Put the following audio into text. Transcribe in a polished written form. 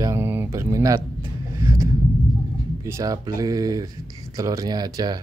Yang berminat bisa beli telurnya aja.